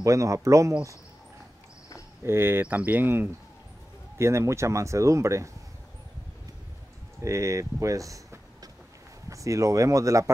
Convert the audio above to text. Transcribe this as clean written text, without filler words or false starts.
Buenos aplomos, también tiene mucha mansedumbre. Pues si lo vemos de la parte